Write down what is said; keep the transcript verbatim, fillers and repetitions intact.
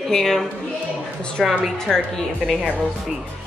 Ham, pastrami, turkey, and then they had roast beef.